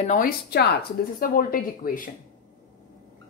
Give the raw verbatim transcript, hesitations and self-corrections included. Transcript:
The noise charge, so this is the voltage equation.